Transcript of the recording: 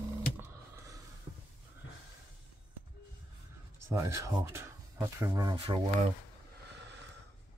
So that is hot. That's been running for a while.